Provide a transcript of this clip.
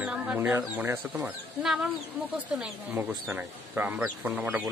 মনে আছে তোমার? না, আমার মুখস্থ নাই ভাই। মুখস্থ নাই। তো আমরা ফোন নাম্বারটা।